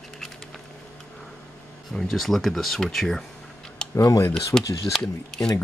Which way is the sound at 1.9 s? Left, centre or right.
Centre.